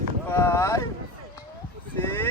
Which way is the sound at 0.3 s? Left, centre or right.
Centre.